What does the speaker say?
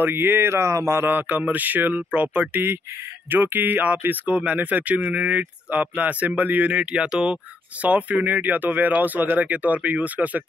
और ये रहा हमारा कमर्शियल प्रॉपर्टी, जो कि आप इसको मैन्युफैक्चरिंग यूनिट, अपना असेंबल यूनिट या तो सॉफ्ट यूनिट या तो वेयर हाउस वगैरह के तौर पे यूज़ कर सकते।